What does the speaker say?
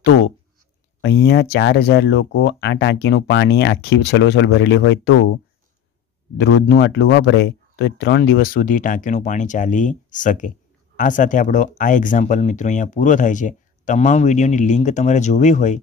તો અહીંયા 4000 લોકો આ ટાંકીનું પાણી આખી છલોછલ ભરેલી હોય તો રોજનું આટલું વાપરે તો એ 3 દિવસ સુધી ટાંકીનું પાણી ચાલી શકે. આ સાથે આપણો આ એક્ઝામ્પલ મિત્રો અહીંયા પૂરો થાય છે. તમામ વિડીયોની લિંક તમારે જોવી હોય.